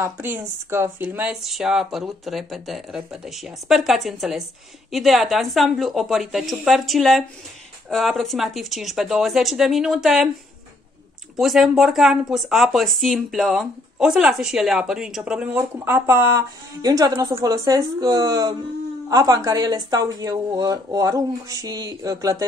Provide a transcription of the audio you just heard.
Prins că filmez și a apărut repede, repede și ea. Sper că ați înțeles ideea de ansamblu, opărite ciupercile, aproximativ 15-20 de minute, puse în borcan, pus apă simplă. O să lase și ele apă, nu e nicio problemă. Oricum apa, eu niciodată nu o să o folosesc, apa în care ele stau eu o arunc și clătesc.